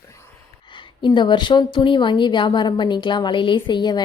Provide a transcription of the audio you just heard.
இந்த வருஷம் துணி வாங்கி வியாபாரம் பண்ணிக்கலாம், வலையிலே செய்ய.